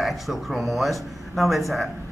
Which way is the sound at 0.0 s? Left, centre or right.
Centre.